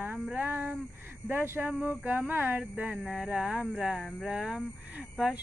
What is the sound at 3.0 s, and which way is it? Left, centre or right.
Speech, centre.